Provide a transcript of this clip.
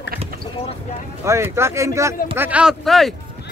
Oy, clock in, clock out, oy.